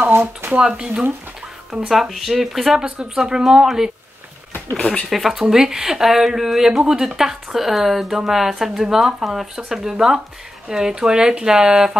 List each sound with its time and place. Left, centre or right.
0.1 s a sound: right
0.6 s speech: centre
1.9 s speech: centre
2.8 s speech: centre
4.7 s speech: left
5.1 s speech: centre